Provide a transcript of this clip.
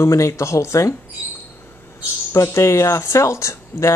Illuminate the whole thing. But they felt that.